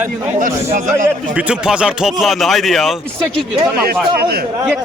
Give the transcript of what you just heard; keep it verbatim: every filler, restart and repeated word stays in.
Bütün pazar toplandı haydi ya. yetmiş sekiz diyor tamam.